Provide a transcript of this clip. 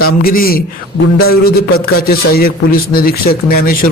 कामगिरी गुंडाविरोधी पथकाचे सहाय्यक पोलीस निरीक्षक ज्ञानेश्वर.